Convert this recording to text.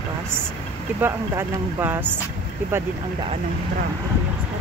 Bus. Iba ang daan ng bus, iba din ang daan ng tram. Ito yung